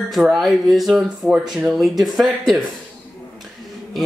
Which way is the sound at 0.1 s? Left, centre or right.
Centre.